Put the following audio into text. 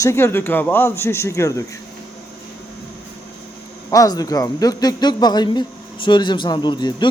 Şeker dök abi. Az bir şey şeker dök. Az dök abi. Dök dök dök bakayım bir. Söyleyeceğim sana dur diye. Dök.